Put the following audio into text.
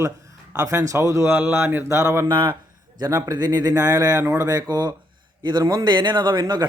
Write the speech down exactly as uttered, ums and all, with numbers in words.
Offence ಹೌದು ಅಲ್ಲ ನಿರ್ಧಾರವನ್ನು ಜನಪ್ರತಿನಿಧಿ ನ್ಯಾಯಾಲಯ ನೋಡಬೇಕು. ಇದ್ರ ಮುಂದೆ ಏನೇನು ಅದಾವೆ ಇನ್ನೂ.